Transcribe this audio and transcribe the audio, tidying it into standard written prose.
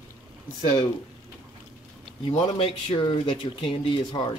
So you want to make sure that your candy is hard.